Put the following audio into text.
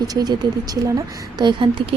কিছুই যেতে দিচ্ছিল না। তো এখান থেকে।